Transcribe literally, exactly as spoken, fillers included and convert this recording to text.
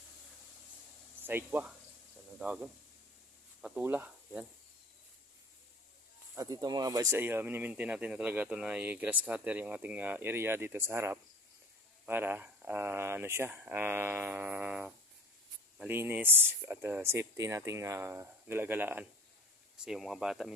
Saikwa. Anong tawag yun? Patula. Yan. At ito mga buds ay uh, minimaintain natin na talaga ito na grass cutter yung ating uh, area dito sa harap para uh, ano siya, uh, malinis at uh, safety nating uh, galagalaan. Kasi yung mga bata.